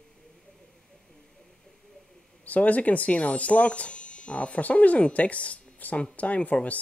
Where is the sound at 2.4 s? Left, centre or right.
Left.